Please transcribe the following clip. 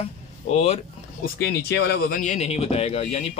और उसके नीचे वाला वज़न ये नहीं बताएगा, यानी।